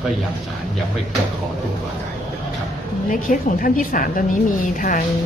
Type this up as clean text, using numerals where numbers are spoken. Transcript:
ก็ยังศาลยังไม่เคยขอตัวมาครับ ในเคสของท่านพิสารตอนนี้มีทาง